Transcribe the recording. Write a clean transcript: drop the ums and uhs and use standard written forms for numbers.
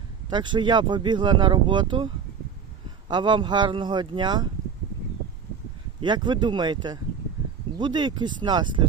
Так що я побігла на роботу, а вам гарного дня. Як ви думаєте, буде якийсь наслідок?